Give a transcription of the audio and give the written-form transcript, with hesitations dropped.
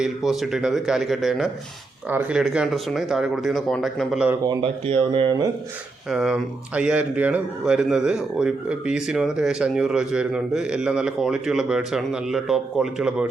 Sale post ഇട്ടിരുന്നത് Calicut തന്നെ. ആർക്കെങ്കിലും എടുക്കാൻ ഇൻട്രസ്റ്റ് ഉണ്ടെങ്കിൽ താഴെ കൊടുത്തിരിക്കുന്ന കോൺടാക്ട് നമ്പറിൽ അവർ കോൺടാക്ട് ചെയ്യാവുന്നതാണ്. 5000 രൂപയാണ് വരുന്നത്. ഒരു പീസിന് വന്നിട്ട് ഏകദേശം 500 രൂപ വെച്ച് വരുന്നുണ്ട്. എല്ലാം നല്ല ക്വാളിറ്റിയുള്ള ബേർഡ്സാണ്, നല്ല ടോപ്പ് ക്വാളിറ്റിയുള്ള ബേർഡ്സ്.